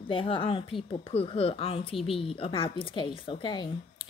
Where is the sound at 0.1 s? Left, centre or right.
Left.